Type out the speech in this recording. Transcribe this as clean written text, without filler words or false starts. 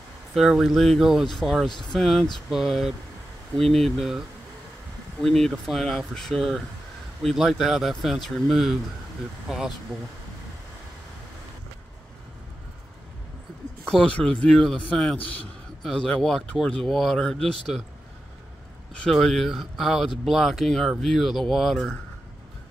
Fairly legal as far as the fence, but we need to find out for sure. We'd like to have that fence removed if possible. Closer view of the fence as I walk towards the water, just to show you how it's blocking our view of the water.